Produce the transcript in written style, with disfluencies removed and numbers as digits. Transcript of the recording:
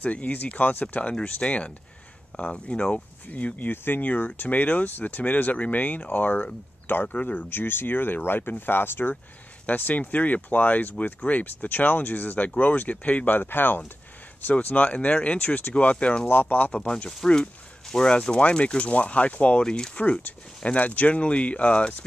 It's an easy concept to understand. You thin your tomatoes. The tomatoes that remain are darker, they're juicier, they ripen faster. That same theory applies with grapes. The challenge is that growers get paid by the pound. So it's not in their interest to go out there and lop off a bunch of fruit, whereas the winemakers want high quality fruit. And that generally